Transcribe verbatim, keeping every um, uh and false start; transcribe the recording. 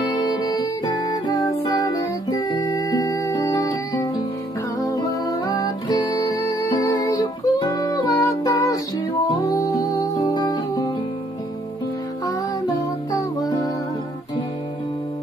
に流されて変わってゆく私を、あなたは。